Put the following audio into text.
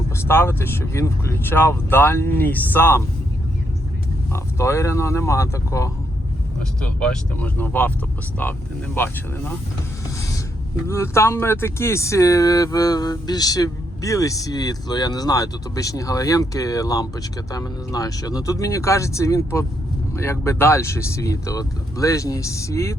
Поставити, щоб він включав дальній сам. А в той Рено нема такого. Ось тут, бачите, можна в авто поставити, не бачили, да? Ну, там такі більш біле світло, я не знаю, тут обичні галогенки, лампочки, там я не знаю що. Ну тут, мені кажеться, він якби далі світить. От ближній світ.